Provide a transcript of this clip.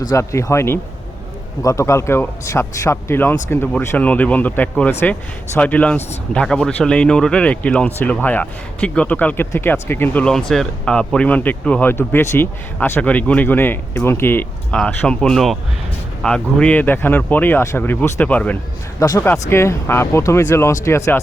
যাত্রী হয়নি। গতকালকেও 7টি লঞ্চ কিন্তু বরিশাল নদীবন্দর ত্যাগ করেছে। 6টি লঞ্চ ঢাকা বরিশাল এই নৌরুটের, একটি লঞ্চ ছিল ভায়া। ঠিক গতকালকের থেকে আজকে কিন্তু লঞ্চের পরিমাণটা একটু হয়তো বেশি। আশা করি গুনে গুনে এবং কি সম্পূর্ণ ঘুরিয়ে দেখানোর পরেই আশা করি বুঝতে পারবেন। দর্শক, আজকে প্রথমে যে লঞ্চটি আছে।